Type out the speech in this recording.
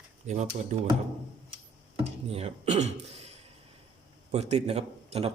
เดี๋ยวมาเปิดดูนะครับ นี่ครับ เปิดติดนะครับสำหรับ